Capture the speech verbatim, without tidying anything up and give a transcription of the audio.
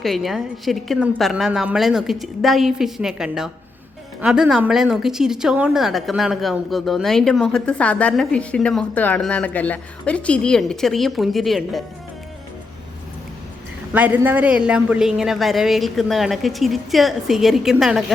കഴിഞ്ഞാൽ ശരിക്കും നമ്മൾ പറഞ്ഞാൽ നമ്മളെ നോക്കി ചി- ഇതാ ഈ ഫിഷിനെ കണ്ടോ, അത് നമ്മളെ നോക്കി ചിരിച്ചുകൊണ്ട് നടക്കുന്ന കണക്ക് നമുക്ക് തോന്നുന്നു. അതിന്റെ മുഖത്ത് സാധാരണ ഫിഷിന്റെ മുഖത്ത് കാണുന്ന കണക്കല്ല, ഒരു ചിരിയുണ്ട്, ചെറിയ പുഞ്ചിരിയുണ്ട്. വരുന്നവരെ എല്ലാം പുള്ളി ഇങ്ങനെ വരവേൽക്കുന്ന കണക്ക് ചിരിച്ച് സ്വീകരിക്കുന്ന കണക്ക്.